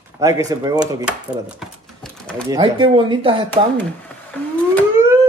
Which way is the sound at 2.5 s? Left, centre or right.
Centre.